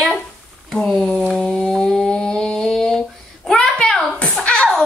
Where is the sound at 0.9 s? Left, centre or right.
Centre.